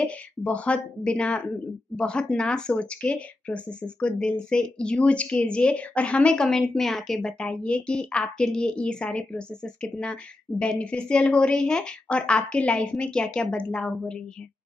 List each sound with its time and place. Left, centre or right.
0.0 s speech: left; by 7.2 s centre
7.2 s speech: left